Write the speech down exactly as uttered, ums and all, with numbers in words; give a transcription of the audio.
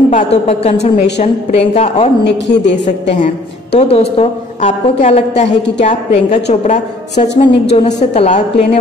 बातों पर कंफर्मेशन प्रियंका और निक ही दे सकते हैं। तो दोस्तों, आपको क्या लगता है कि क्या प्रियंका चोपड़ा सच में निक जोनस से तलाक लेने